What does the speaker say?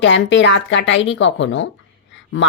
ক্যাম্পে রাত কাটাইনি কখনো।